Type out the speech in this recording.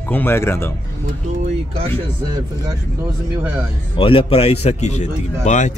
Como é, grandão? Motor e caixa zero, foi gasto 12 mil reais. Olha pra isso aqui, gente. Baita.